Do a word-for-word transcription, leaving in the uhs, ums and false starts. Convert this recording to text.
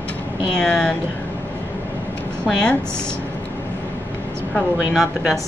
And plants. It's probably not the best.